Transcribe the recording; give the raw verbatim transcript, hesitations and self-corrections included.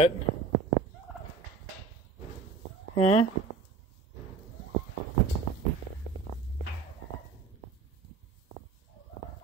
Huh?